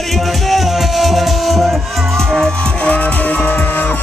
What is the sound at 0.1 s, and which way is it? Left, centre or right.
Music, centre.